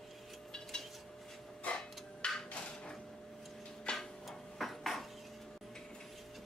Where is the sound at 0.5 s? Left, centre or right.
Centre.